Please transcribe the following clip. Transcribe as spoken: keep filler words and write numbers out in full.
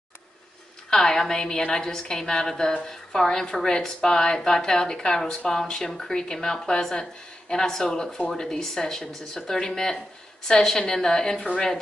Hi, I'm Amy, and I just came out of the Far Infrared Spa at Vitality Chiro Spa on Shem Creek in Mount Pleasant, and I so look forward to these sessions. It's a thirty minute session in the infrared.